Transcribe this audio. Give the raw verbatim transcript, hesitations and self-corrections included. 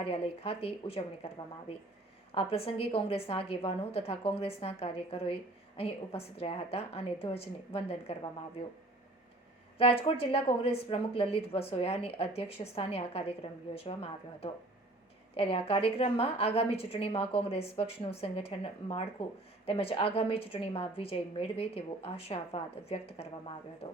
કાર્યાલય ખાતે ઉજવણી કરવામાં આવી. આ પ્રસંગે કોંગ્રેસના આગેવાનો તથા કોંગ્રેસના કાર્યકરોએ અહીં ઉપસ્થિત રહ્યા હતા અને ધ્વજને વંદન કરવામાં આવ્યું. રાજકોટ જિલ્લા કોંગ્રેસ પ્રમુખ લલિત વસોયાની અધ્યક્ષ સ્થાને આ કાર્યક્રમ યોજવામાં આવ્યો હતો. ત્યારે આ કાર્યક્રમમાં આગામી ચૂંટણીમાં કોંગ્રેસ પક્ષનું સંગઠન માળખું તેમજ આગામી ચૂંટણીમાં વિજય મેળવે તેવો આશાવાદ વ્યક્ત કરવામાં આવ્યો હતો.